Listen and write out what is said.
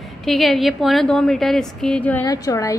ठीक है। ये 1.75 मीटर इसकी जो है ना चौड़ाई।